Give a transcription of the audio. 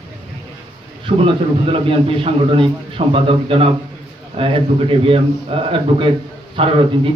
সুবর্ণচর উপজেলা বিএনপি সাংগঠনিক সম্পাদক জনাব advocate ABM advocate Saroruddin.